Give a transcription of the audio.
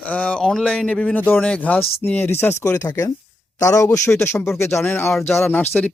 অনলাইনে বিভিন্ন ধরনের ঘাস নিয়ে রিসার্চ করে থাকেন তারা অবশ্যই এটা সম্পর্কে জানেন। আর যারা নার্সারি